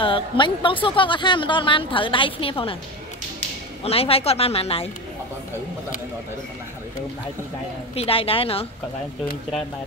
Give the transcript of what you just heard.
មិញបងសួរគាត់គាត់ថាមិនទាន់បានត្រូវដៃគ្នាផងណាអូនឯងវាយគាត់បានប៉ុន្មានដៃ? អត់ទាន់ត្រូវមិនដឹងដល់ត្រូវប៉ុណ្ណាហើយ ទៅដៃពីរដៃ ពីរដៃដែរណោះ គាត់ដៃជើងច្រើនដែរ។